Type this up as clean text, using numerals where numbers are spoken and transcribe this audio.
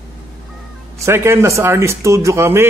Second, nasa Arnie Studio kami.